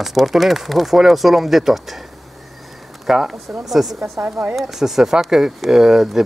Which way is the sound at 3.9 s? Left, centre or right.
Right.